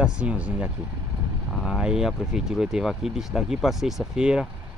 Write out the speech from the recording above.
Pedacinhozinho daqui. Aí a prefeitura teve aqui, disse daqui para sexta-feira.